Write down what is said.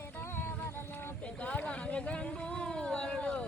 పెద్దదానవే గంగు వలలో.